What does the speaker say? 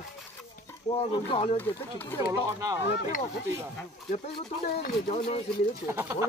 Ua zoo nkauj li ces peb tsis tub dej los, yog peb ua, yog peb lub tub dej ces cov no xi mis lub tuam.